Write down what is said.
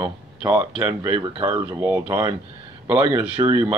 Top 10 favorite cars of all time. But I can assure you, my